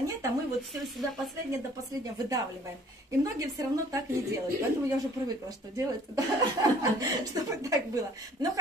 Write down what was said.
Нет, а мы вот все из себя последнее до последнего выдавливаем. И многие все равно так не делают. Поэтому я уже привыкла, что делать, да, чтобы так было. Но